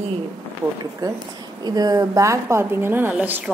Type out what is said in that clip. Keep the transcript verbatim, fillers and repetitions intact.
போட்டிருக்கு. இது பேக் பார்த்தீங்கன்னா நல்லா ஸ்ட்ராங்.